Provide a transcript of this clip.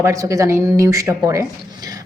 সবার চোখে জানি নিউজটা পড়ে।